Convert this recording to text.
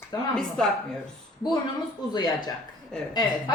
Tamam mı? Biz takmıyoruz. Burnumuz uzayacak. Evet. Evet.